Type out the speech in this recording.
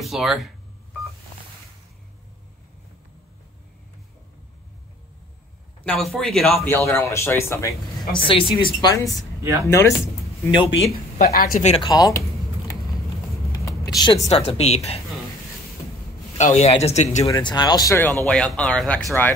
Floor. Now, before you get off the elevator, I want to show you something. Okay. So you see these buttons? Yeah. Notice no beep, but activate a call. It should start to beep. Oh yeah, I just didn't do it in time. I'll show you on the way on our next ride.